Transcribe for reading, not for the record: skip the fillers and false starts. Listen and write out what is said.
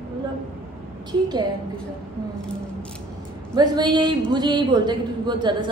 मतलब ठीक है उनके साथ। बस वही यही मुझे यही बोलते हैं कि तू बहुत ज़्यादा।